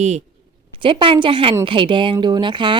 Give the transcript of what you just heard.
เจ๊ปานจะหั่นไข่แดงดูนะคะ